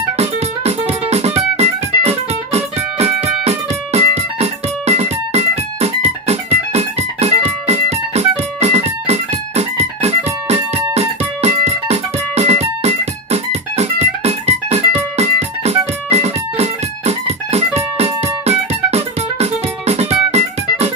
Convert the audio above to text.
(no speech)